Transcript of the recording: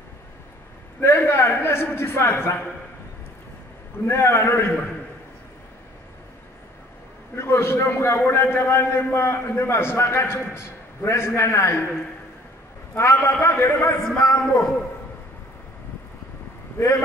Denga harinyasi kutifadza kune vanorima. Iko zvino mukaona tava nemazuva akati kuti mvura isinganayi. Apa pagere madzimambo.